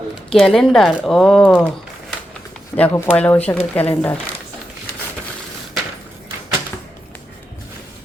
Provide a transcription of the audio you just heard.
Calendar, ও দেখো পয়লা বৈশাখের calendar.